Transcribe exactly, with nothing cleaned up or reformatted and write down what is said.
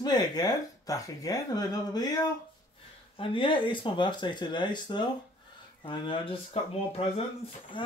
Me again, back again with another video. And yeah, it's my birthday today still. And I just got more presents.